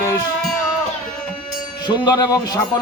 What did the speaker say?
সুন্দর এবং সাফল্য।